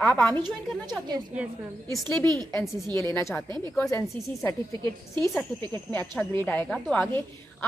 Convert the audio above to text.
आप army join करना चाहते हो? Yes ma'am. इसलिए भी एनसीसी ये लेना चाहते हैं because NCC certificate, C certificate में अच्छा ग्रेड आएगा तो आगे।